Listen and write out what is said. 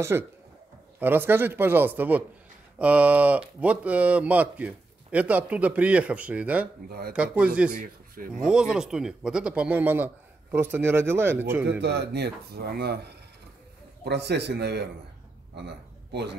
Рашид, расскажите, пожалуйста, вот матки, это оттуда приехавшие, да? Да, это какой здесь возраст у них? Вот это, по-моему, она просто не родила или что? вот Это, нет, она в процессе, наверное, она поздняя.